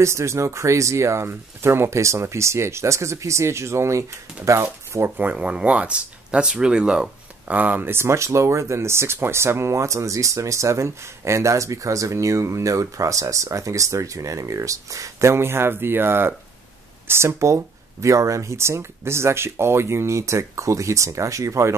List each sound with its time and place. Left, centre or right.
0.0 s speech: right
5.2 s speech: centre; by 21.7 s right